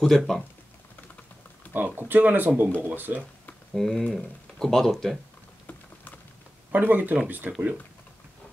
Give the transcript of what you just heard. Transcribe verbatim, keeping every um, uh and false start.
고대빵. 아, 국제관에서 한번 먹어봤어요. 오, 그 맛 어때? 파리바게뜨랑 비슷할걸요?